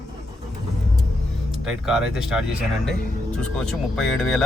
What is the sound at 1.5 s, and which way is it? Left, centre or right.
Speech, centre.